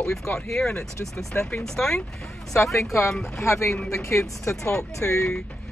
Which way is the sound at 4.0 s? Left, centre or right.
Left.